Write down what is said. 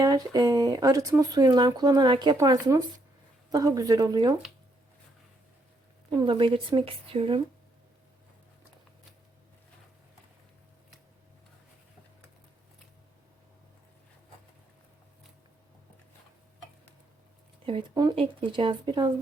Eğer arıtma suyundan kullanarak yaparsanız daha güzel oluyor. Bunu da belirtmek istiyorum. Evet, un ekleyeceğiz. Biraz.